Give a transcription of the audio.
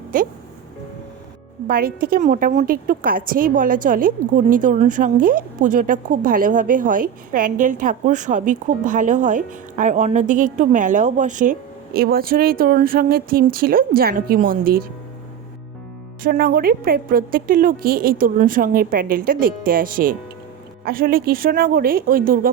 বাড়ির থেকে মোটামুটি একটু কাছেই বলা চলে। ঘূর্ণি তরুণ সংঘে পুজোটা খুব ভালোভাবে হয়, প্যান্ডেল ঠাকুর সবই খুব ভালো হয়। আর অন্যদিকে একটু মেলাও বসে। এবছর এই তরুণ সংঘের থিম ছিল জানকী মন্দির। কৃষ্ণনগরের প্রায় প্রত্যেকটা লোকই এই তরুণ সংঘের প্যান্ডেলটা দেখতে আসে। আসলে কৃষ্ণনগরে ওই দুর্গা।